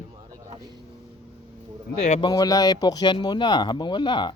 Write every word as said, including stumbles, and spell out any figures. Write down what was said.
Hindi, habang wala, epoxyan muna. Habang wala.